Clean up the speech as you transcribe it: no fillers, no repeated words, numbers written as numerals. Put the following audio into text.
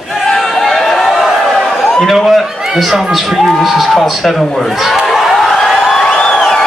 You know what? This song is for you. This is called 7 Words.